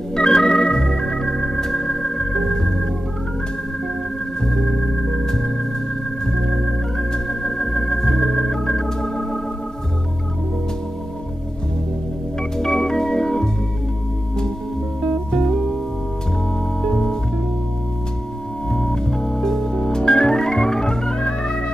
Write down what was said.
(no speech)